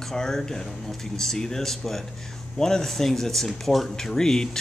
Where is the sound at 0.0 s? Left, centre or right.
Centre.